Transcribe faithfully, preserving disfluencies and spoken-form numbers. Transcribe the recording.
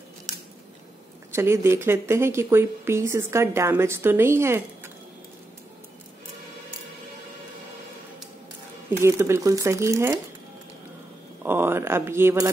चलिए देख लेते हैं कि कोई पीस इसका डैमेज तो नहीं है। ये तो बिल्कुल सही है। और अब ये वाला।